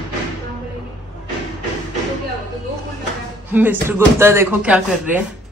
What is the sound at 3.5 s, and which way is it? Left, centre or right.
Speech, centre.